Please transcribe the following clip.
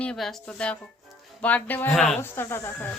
নিয়ে ব্যস্ত, দেখো বার্থডে বয়ের অবস্থাটা দেখো।